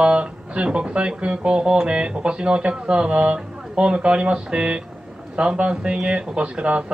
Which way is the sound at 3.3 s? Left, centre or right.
Centre.